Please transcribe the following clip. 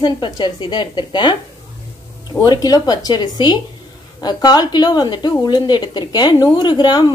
பச்சரிசி தான் எடுத்திருக்கேன். 1 கிலோ பச்சரிசி, 1/4 கிலோ வந்துட்டு உளுந்து எடுத்திருக்கேன். 100 கிராம்.